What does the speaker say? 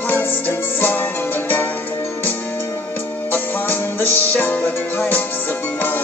Past in song and rhyme upon the shepherd pipes of.